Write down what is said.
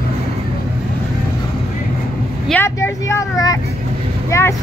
Yep, there's the Autorex. Yes.